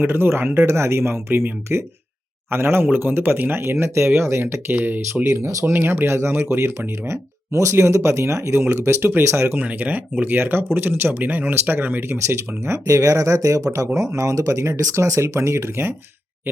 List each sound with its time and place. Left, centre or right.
0.0 s speech: right
1.7 s speech: right
4.7 s speech: right
5.3 s speech: right
5.8 s speech: right
9.0 s speech: right
9.6 s speech: right
12.1 s speech: right